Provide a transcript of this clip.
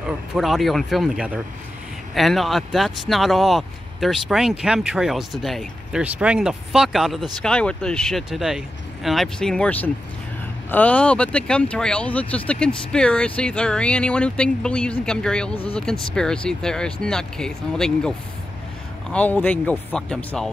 Put audio and film together. And if that's not all, they're spraying chemtrails today. They're spraying the fuck out of the sky with this shit today. And I've seen worse than, oh, but the chemtrails, it's just a conspiracy theory. Anyone who believes in chemtrails is a conspiracy theorist nutcase. Oh, they can go fuck themselves.